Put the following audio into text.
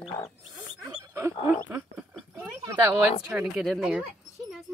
But that one's trying to get in there.